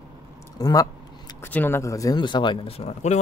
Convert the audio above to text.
うまっ。口の中が全部サワーになりそう。これは。